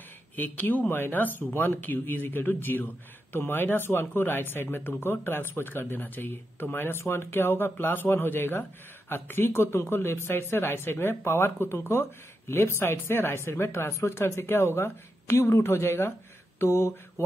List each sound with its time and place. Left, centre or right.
0.4 s speech: left
16.5 s mantra: left